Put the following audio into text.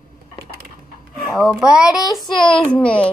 Nobody sees me.